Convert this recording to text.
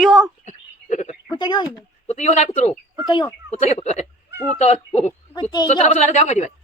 कुतयो. कुतयो नाही, कुत्रो. कुतयो. कुतयो, कुतरो. कुतयो. स्वतःला देवा माहिती.